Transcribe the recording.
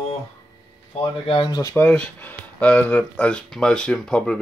More finer games, I suppose. As most of you probably.